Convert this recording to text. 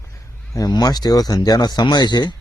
અને મસ્ત એવો સંધ્યાનો સમય છે.